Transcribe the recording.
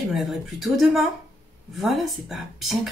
Je me laverai plutôt demain. Voilà, c'est pas bien.